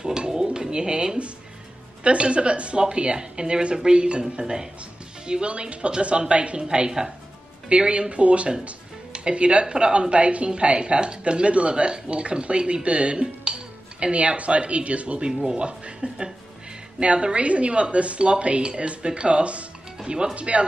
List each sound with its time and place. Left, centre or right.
0.3 s pigeon: right
2.0 s speech: right
7.7 s speech: right
14.1 s speech: right